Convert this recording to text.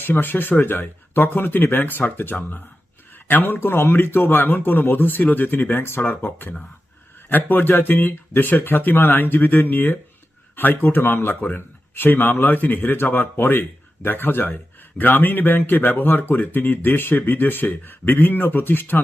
সীমা শেষ হয়ে যায়, তখনও তিনি ব্যাংক ছাড়তে চান না। এমন কোন অমৃত বা এমন কোন মধু ছিল যে তিনি ব্যাংক ছাড়ার পক্ষে না। এক পর্যায়ে তিনি দেশের খ্যাতিমান আইনজীবীদের নিয়ে হাইকোর্টে মামলা করেন। সেই মামলায় তিনি হেরে যাবার পরে দেখা যায় গ্রামীণ ব্যাংককে ব্যবহার করে তিনি দেশে বিদেশে বিভিন্ন প্রতিষ্ঠান।